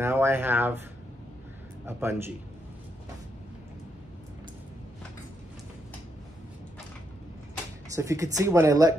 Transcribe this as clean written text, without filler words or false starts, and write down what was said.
Now I have a bungee. So if you could see when I let